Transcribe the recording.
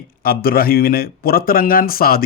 അബ്ദുറഹീമിന് പുറത്തിറങ്ങാൻ.